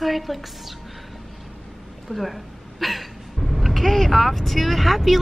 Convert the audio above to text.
Side looks, look at that. Okay, off to Happy.